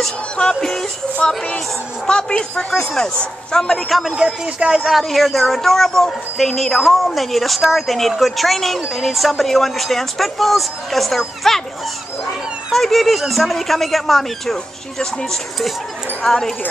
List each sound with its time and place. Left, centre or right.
0.4 s speech: centre
4.2 s speech: centre
4.8 s a woman's voice: centre
12.7 s a woman's voice: centre
16.3 s speech: centre